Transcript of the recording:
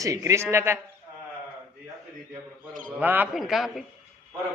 કૃષ્ણ તા વાહ આપીને કાં આપી?